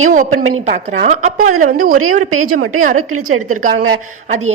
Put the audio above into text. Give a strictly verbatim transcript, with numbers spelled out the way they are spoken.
Open பண்ணி பாக்குறான். அப்போ அதுல வந்து ஒரே ஒரு பேஜை மட்டும் யாரோ கிழிச்சு எடுத்திருக்காங்க. அது.